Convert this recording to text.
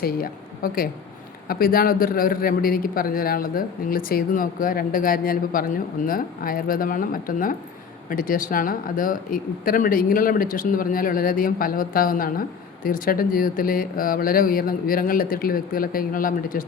ചെയ്യുക. ഓക്കെ, അപ്പോൾ ഇതാണ് ഒരു റെമഡി എനിക്ക് പറഞ്ഞു തരാനുള്ളത്. നിങ്ങൾ ചെയ്ത് നോക്കുക. രണ്ട് കാര്യം ഞാനിപ്പോൾ പറഞ്ഞു. ഒന്ന് ആയുർവേദമാണ്, മറ്റൊന്ന് മെഡിറ്റേഷനാണ്. അത് ഇങ്ങനെയുള്ള മെഡിറ്റേഷൻ എന്ന് പറഞ്ഞാൽ വളരെയധികം ഫലവത്താവുന്നതാണ്. തീർച്ചയായിട്ടും ജീവിതത്തിൽ വളരെ ഉയരങ്ങളിലെത്തിയിട്ടുള്ള വ്യക്തികളൊക്കെ ഇങ്ങനെയുള്ള മെഡിറ്റേഷൻ.